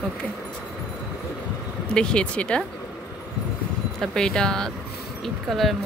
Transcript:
ওকে, দেখিয়েছি এটা। তারপরে এটা ইট কালারের।